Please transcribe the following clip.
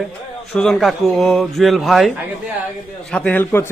সুজন কাকু ও জুয়েল ভাই সাথে হেল্প করছে।